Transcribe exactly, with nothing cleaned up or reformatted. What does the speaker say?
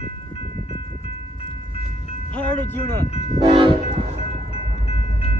Heritage Unit.